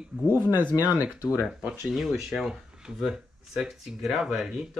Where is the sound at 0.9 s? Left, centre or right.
Right.